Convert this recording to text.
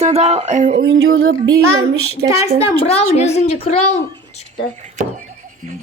Da oyuncu olup bir Lan gelmiş. Gerçekten çok tersten Brawl saçma. yazınca kral çıktı.